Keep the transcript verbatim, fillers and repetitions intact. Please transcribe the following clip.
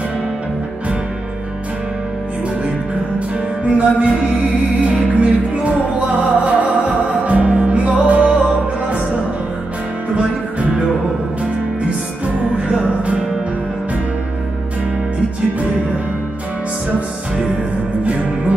И улыбка на миг мелькнула, но в глазах твоих лед и стужа, и тебе я совсем не нужен.